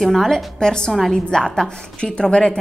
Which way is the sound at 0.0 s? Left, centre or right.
Centre.